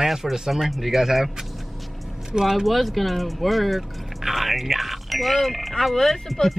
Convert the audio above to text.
Plans for the summer? Do you guys have? Well, I was gonna work. Well, I was supposed